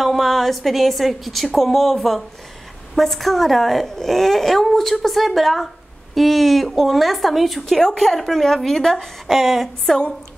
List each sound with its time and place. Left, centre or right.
0.0 s a woman's voice: centre
8.9 s speech: centre
9.8 s a woman's voice: centre